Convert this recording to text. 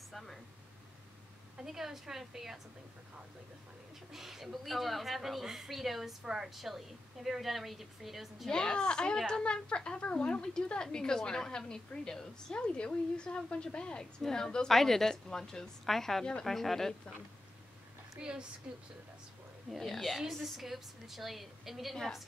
Summer. I think I was trying to figure out something for college, like the financial aid. Oh, But we didn't that was a have any problem. Fritos for our chili. Have you ever done it where you dip Fritos in chili? Yes. Yeah, I haven't done that in forever. Why don't we do that anymore? Because we don't have any Fritos. Yeah, we do. We used to have a bunch of bags. Yeah. I No, those were did it. just lunches. I had Yeah, but no one it. ate them. Frito scoops are the best for it. Yeah. Yes. We used the scoops for the chili, and we didn't have